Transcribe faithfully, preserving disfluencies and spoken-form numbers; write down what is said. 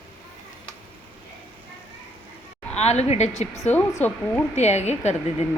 ಆಲೂಗಡ್ಡೆ chips so ಪೂರ್ತಿಯಾಗಿ ಕರೆದಿದ್ದೀನಿ.